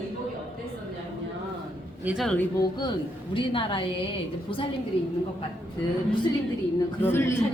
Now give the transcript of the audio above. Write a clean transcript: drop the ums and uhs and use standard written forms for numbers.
의복이 어땠었냐면 예전 의복은 우리나라에 이제 보살님들이 입는 것 같은 무슬림들이 입는 그런.